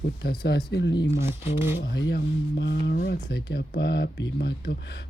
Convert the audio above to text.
Phuṭṭhassa sirīmato ayaṃ mārassa ca pāpimato